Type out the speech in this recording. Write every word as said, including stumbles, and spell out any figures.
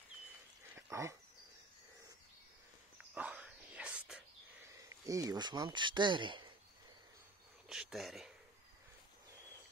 O. O, jest. I już mam cztery. Cztery.